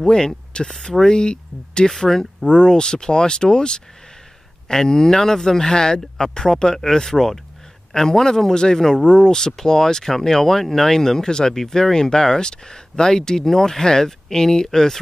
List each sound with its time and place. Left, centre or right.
0.0 s speech: centre
1.9 s speech: centre
2.4 s speech: left